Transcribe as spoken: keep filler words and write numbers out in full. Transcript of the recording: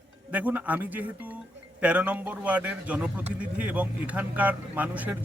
দেখুন, আমি যেহেতু তেরো নম্বর ওয়ার্ডের জনপ্রতিনিধি এবং এখানকার মানুষের।